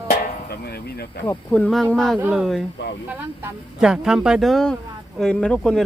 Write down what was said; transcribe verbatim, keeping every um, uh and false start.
ทำไมวิ่งแล้วกัน ขอบคุณมากมากๆเลย เปล่าอยู่ กำลังตำ จะทำไปเด้อเอ้ยไม่รบกวนเว